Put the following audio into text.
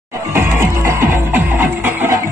(no speech)